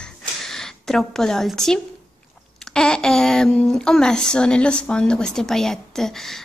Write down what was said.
Troppo dolci. E ho messo nello sfondo queste paillette.